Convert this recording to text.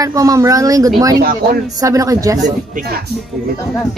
Po, Ma'am Ronaldin, good morning. Sabi na kay Jess.